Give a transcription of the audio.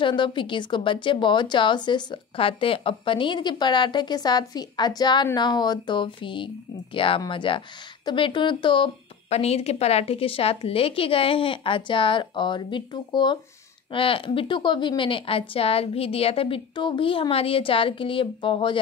तो फिर इसको बच्चे बहुत चाव से खाते हैं और पनीर के पराठे के साथ फिर अचार ना हो तो फिर क्या मज़ा। तो बेटू तो पनीर के पराठे के साथ लेके गए हैं अचार, और बिट्टू को भी मैंने अचार भी दिया था। बिट्टू भी हमारी अचार के लिए बहुत।